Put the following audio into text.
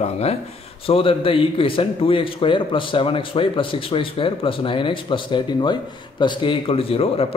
So that the equation 2x square plus 7xy plus 6y square plus 9x plus 13y plus k equal to 0.